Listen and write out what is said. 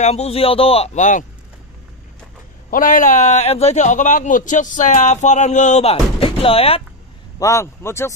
Em Vũ Duy Ô tô ạ. Vâng. Hôm nay là em giới thiệu các bác một chiếc xe Ford Ranger bản XLS. Vâng, một chiếc.